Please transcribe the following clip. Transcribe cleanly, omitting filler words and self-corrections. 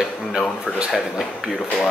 Known for just having like beautiful